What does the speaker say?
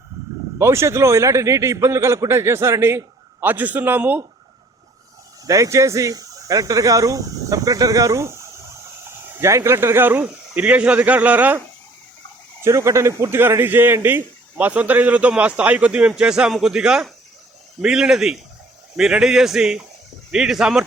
భవిష్యత్తులో ఇలాంటి నీటి ఇబ్బందులు కలగకుండా చేస్తారని ఆశిస్తున్నాము. దయచేసి కలెక్టర్ గారు, సబ్ కలెక్టర్ గారు, జాయింట్ కలెక్టర్ గారు, ఇరిగేషన్ అధికారులారా, చెరువు కట్టని పూర్తిగా రెడీ చేయండి. మా సొంత నిధులతో మా స్థాయి కొద్ది మేము చేశాము. కొద్దిగా మిగిలినది మీరు రెడీ చేసి నీటి సామర్థ్యం.